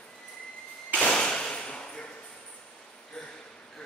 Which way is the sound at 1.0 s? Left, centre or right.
Left.